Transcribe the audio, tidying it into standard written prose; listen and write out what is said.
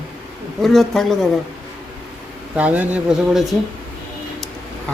অনুরোধ থাকলো দাদা। তা আমিও নিয়ে বসে পড়েছি।